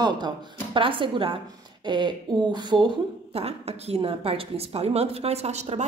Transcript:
Volta, ó, pra segurar o forro, tá? Aqui na parte principal e manta, fica mais fácil de trabalhar.